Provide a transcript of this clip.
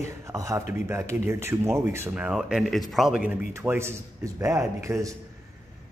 I'll have to be back in here 2 more weeks from now, and it's probably going to be twice as bad because